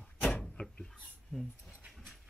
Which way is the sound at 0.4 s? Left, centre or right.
Centre.